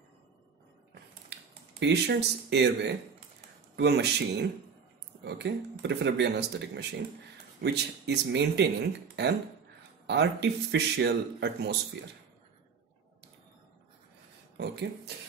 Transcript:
Patient's airway to a machine, okay, preferably an anesthetic machine, which is maintaining an artificial atmosphere. Okay.